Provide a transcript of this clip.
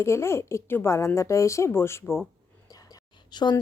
গেলে একটু বারান্দাটা এসে বসবো। সন্ধে।